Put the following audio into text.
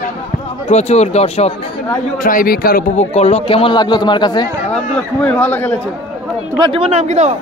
প্রচুর দর্শক ট্রাইব্রেকার উপভোগ করলো। কেমন লাগলো তোমার কাছে? আলহামদুলিল্লাহ, খুবই ভালো খেলেছে। তোমার টিমের নাম কি দাও?